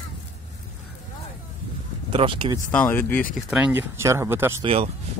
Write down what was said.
Трошки відстали від львівських трендів, черга би теж стояла.